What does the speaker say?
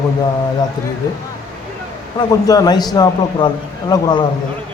கொஞ்சம் இதாக தெரியுது. ஆனால் கொஞ்சம் நைஸ்னாப்பில் குறால், நல்ல குறாலாக இருந்தது.